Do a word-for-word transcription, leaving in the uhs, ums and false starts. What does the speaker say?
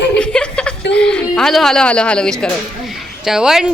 હાલો હાલો હાલો હાલો, વિશ કરો. ચાલો, વન.